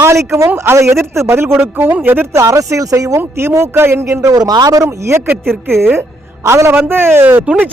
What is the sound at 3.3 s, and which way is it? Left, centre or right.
Speech, right.